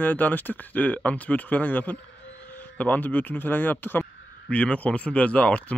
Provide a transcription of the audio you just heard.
Danıştık. Antibiyotik falan yapın. Tabii antibiyotiğini falan yaptık ama yemek konusunu biraz daha arttırmamız.